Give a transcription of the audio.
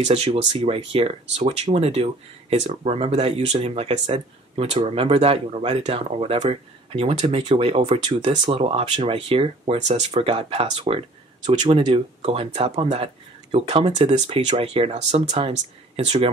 That you will see right here. So what you want to do is remember that username, like I said, you want to remember that, you want to write it down or whatever, and you want to make your way over to this little option right here where it says forgot password. So what you want to do, go ahead and tap on that. You'll come into this page right here. Now sometimes Instagram